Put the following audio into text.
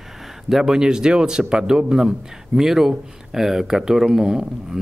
Дабы не сделаться подобным миру, которому